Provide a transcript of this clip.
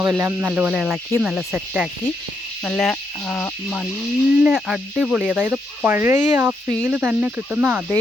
എല്ലാം നല്ലപോലെ ഇളക്കി നല്ല സെറ്റാക്കി നല്ല നല്ല അടിപൊളി, അതായത് പഴയ ആ ഫീല് തന്നെ കിട്ടുന്ന അതേ.